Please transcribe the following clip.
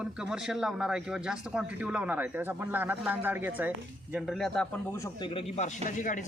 Commercial लावणार आहे किंवा जास्त क्वांटिटी लावणार आहे, त्यावेळेस आपण लहानात लहान झाड घ्यायचं आहे. जनरली आता आपण बघू शकतो इकडे की बार्शीला जी गाडी.